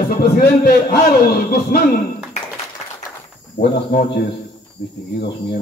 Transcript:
Su presidente Harold Guzmán. Buenas noches, distinguidos miembros.